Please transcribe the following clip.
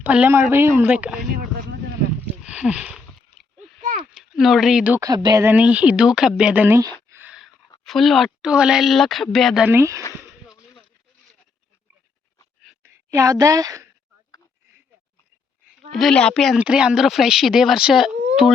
ಪಲ್ಯ ಮಾಡಿ ಭೀ ಉಣ್ಬೇಕು. ನೋಡ್ರಿ, ಇದು ಕಬ್ಬೆ ಅದನಿ, ಇದು ಕಬ್ಬೆ ಅದನಿ. ಫುಲ್ ಒಟ್ಟು ಹೊಲ ಎಲ್ಲ ಕಬ್ಬೆ ಅದನಿ. ಯಾವ್ದ ಇದು ಲ್ಯಾಪಿ ಅಂತ್ರಿ, ಅಂದ್ರೆ ಫ್ರೆಶ್ ಇದೇ ವರ್ಷ.